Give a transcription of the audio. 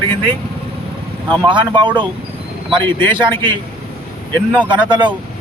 జరిగింది. ఆ మహానుభావుడు మరి దేశానికి ఎన్నో ఘనతలు.